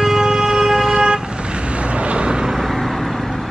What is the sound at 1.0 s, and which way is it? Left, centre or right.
Vehicle, right.